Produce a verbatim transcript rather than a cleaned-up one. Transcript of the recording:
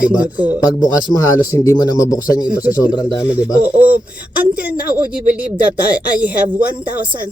Diba? Nako. Pagbukas mo, halos hindi mo na mabuksan yung iba sa sobrang dami, di ba? Oo. Until now, would you believe that I, I have one thousand?